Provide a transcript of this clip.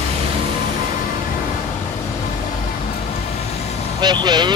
We're here.